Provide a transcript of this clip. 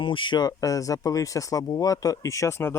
Тому що запилився слабувато і зараз на